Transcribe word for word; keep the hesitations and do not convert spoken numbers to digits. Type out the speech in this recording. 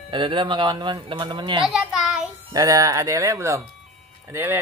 Dadah dulu sama kawan-teman teman-temannya. Dadah guys. Dadah, Adelia belum? Adelia.